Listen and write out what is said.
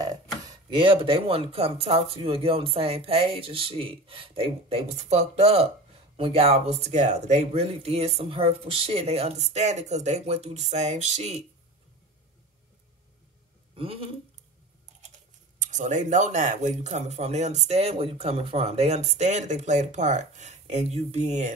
Yeah, but they wanted to come talk to you and get on the same page and shit. They was fucked up when y'all was together. They really did some hurtful shit. They understand it because they went through the same shit. So they know now where you coming from. They understand where you coming from. They understand that they played a part in you being